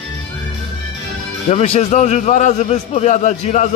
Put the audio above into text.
Ja bym się zdążył dwa razy wyspowiadać i raz.